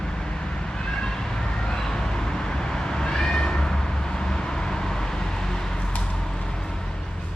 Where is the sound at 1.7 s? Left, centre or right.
Centre.